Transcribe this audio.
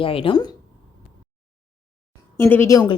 ஆகிடும். இந்த வீடியோ உங்களுக்கு